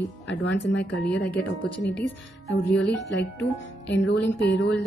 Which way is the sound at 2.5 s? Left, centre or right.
Left.